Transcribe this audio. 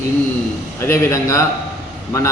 అదేవిధంగా మన.